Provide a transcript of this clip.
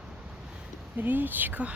Річка.